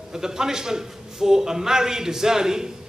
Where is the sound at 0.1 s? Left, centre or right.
Centre.